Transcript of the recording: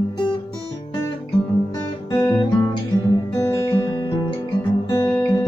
(no speech)